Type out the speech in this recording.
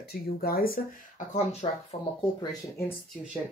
To you guys, a contract from a corporation institution.